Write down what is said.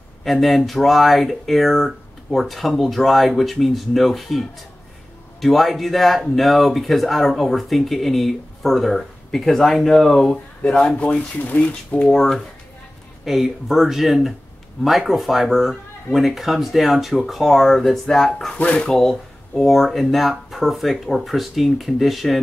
And then dried air or tumble dried, which means no heat. Do I do that? No, because I don't overthink it any further, because I know that I'm going to reach for a virgin microfiber when it comes down to a car that's that critical or in that perfect or pristine condition.